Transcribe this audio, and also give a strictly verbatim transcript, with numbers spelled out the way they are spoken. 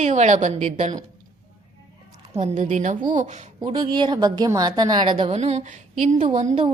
ಒಳಬಂದಿದ್ದನು. ಒಂದು ದಿನವೂ ಹುಡುಗಿಯರ ಬಗ್ಗೆ ಮಾತನಾಡದವನು ಇಂದು ಒಂದು.